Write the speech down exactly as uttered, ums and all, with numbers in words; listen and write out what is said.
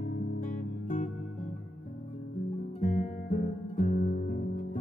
(no speech)